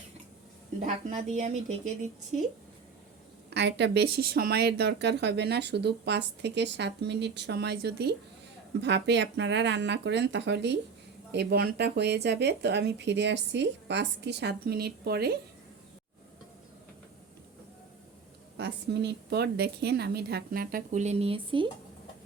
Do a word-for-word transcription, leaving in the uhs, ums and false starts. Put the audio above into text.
ঢাকনা দিয়ে আমি ঢেকে দিচ্ছি। আর এটা বেশি সময়ের দরকার হবে না, শুধু পাঁচ থেকে সাত মিনিট সময় যদি ভাপে আপনারা রান্না করেন তাহলেই এই বনটা হয়ে যাবে। তো আমি ফিরে আসছি পাঁচ কি সাত মিনিট পরে। পাঁচ মিনিট পর দেখেন আমি ঢাকনাটা খুলে নিয়েছি।